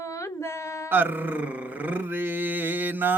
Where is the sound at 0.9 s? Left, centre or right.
Right.